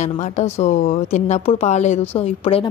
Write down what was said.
అనమాట. సో తిన్నప్పుడు బాగాలేదు, సో ఇప్పుడైనా.